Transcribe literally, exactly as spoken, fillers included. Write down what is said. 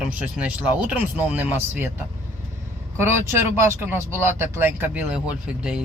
Щось знайшла. Утром знов нема світа. Коротше, рубашка у нас була тепленька, білий гольфік, де.